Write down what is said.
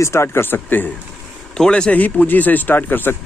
Start कर सकते हैं, थोड़े से ही पूंजी से स्टार्ट कर सकते।